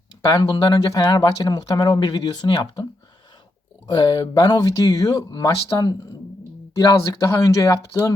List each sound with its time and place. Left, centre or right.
0.3 s speech: left
3.8 s speech: left
6.7 s speech: left